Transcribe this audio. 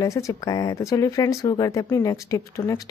से चिपकाया है। तो चलिए फ्रेंड्स शुरू करते हैं अपनी नेक्स्ट टिप्स। तो नेक्स्ट।